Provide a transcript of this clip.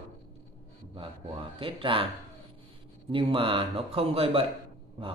và của kết tràng, nhưng mà nó không gây bệnh. Và